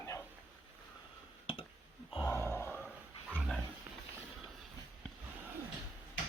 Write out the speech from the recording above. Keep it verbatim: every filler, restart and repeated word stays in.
어, 그러네.